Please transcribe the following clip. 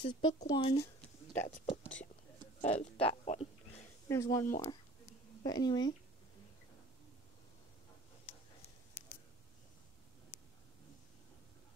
This is book one. That's book two of that one. There's one more. But anyway.